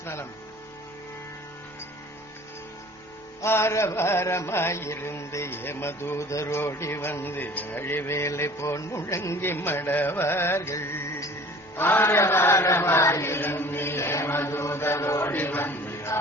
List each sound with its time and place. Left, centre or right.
0.0 s speech: left
3.4 s mantra: left
11.8 s chant: left